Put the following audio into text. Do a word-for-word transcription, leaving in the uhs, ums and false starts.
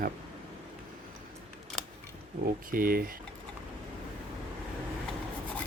ครับ โอเค